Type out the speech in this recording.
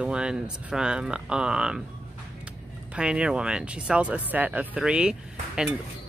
The ones from Pioneer Woman. She sells a set of 3, and